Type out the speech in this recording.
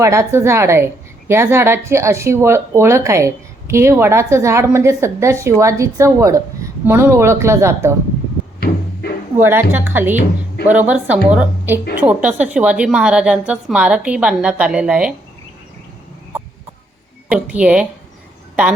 वडाचं झाड आहे. या झाडाची अशी ओळख आहे की हे वडाचं झाड म्हणजे सध्या शिवाजीचं वड म्हणून ओळखलं जातं. वडाच्या खाली बरोबर समोर एक छोटंसं शिवाजी महाराजांचं स्मारकही बांधण्यात आलेलं आहे. मूर्ती आहे.